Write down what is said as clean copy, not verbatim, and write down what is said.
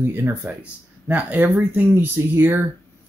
Interface. Now, everything you see here